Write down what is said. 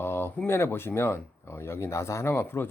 후면에 보시면 여기 나사 하나만 풀어.